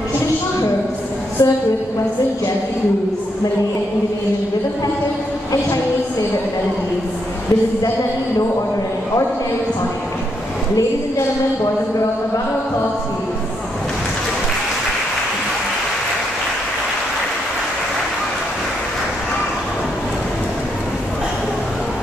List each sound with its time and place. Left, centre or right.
1.4 s a woman's voice: left